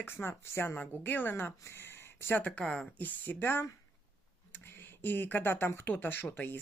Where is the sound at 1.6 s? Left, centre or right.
Left.